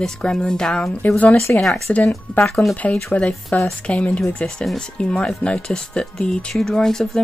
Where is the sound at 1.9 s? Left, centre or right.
Centre.